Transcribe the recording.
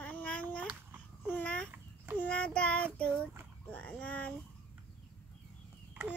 Na na na da du nan.